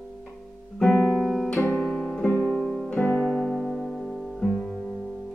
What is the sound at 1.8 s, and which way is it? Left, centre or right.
Music, centre.